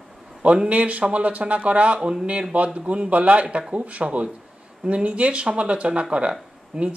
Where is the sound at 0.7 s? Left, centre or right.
Right.